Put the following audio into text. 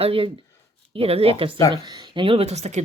Ale jaka jest Tak. Ja nie lubię, to jest takie.